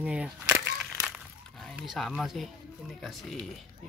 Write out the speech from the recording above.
Ini ya. Nah, ini sama sih, ini kasih.